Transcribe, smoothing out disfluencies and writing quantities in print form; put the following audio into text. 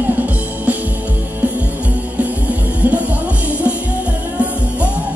ถึงเราสาวลูกหนีช่วงนี้เลยนะ